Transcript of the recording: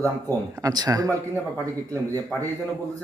দাম কম। আচ্ছা। ওই মাল কিনে আবার পার্টিকে ক্লেম যে পার্টির জন্য বলতেছে।